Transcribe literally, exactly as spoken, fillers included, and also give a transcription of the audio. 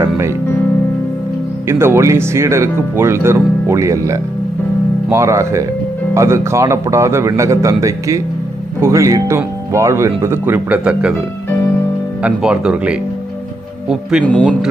தன்மை. இந்த ஒளி சீடருக்கு புகழ் தரும் ஒளி அல்ல, மாறாக அது காணப்படாத விண்ணக தந்தைக்கு புகழ் ஈட்டும் வாழ்வு என்பது குறிப்பிடத்தக்கது. அன்பார்ந்தவர்களே, உப்பின் மூன்று.